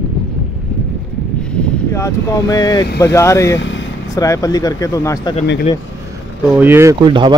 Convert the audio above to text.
आ चुका हूँ मैं, एक बाज़ार है ये सरायपल्ली करके, तो नाश्ता करने के लिए। तो ये कोई ढाबा